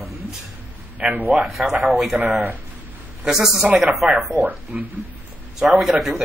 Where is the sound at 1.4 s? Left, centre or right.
Centre.